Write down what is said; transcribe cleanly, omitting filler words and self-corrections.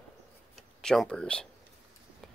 jumpers.